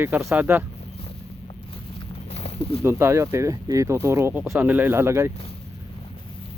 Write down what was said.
Karsada. Doon tayo, ituturo ko kung saan nila ilalagay.